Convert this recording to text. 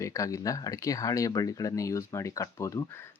ಬೇಕಾಗಿಲ್ಲ. ಅಡಿಕೆ ಹಾಳೆಯ ಬಳ್ಳಿಗಳನ್ನೇ ಯೂಸ್ ಮಾಡಿ ಕಟ್ಬೋದು.